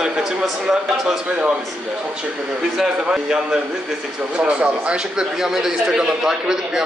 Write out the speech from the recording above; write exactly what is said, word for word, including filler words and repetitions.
Kaçırmasınlar, çalışmaya devam etsinler. Çok teşekkür ederim. Biz her zaman yanlarındayız, destekçi olmaya devam Çok sağ olun. edeceğiz. Aynı şekilde Bünyamin'i de Instagram'dan takip edip.